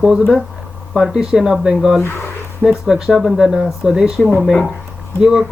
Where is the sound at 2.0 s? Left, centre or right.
Left.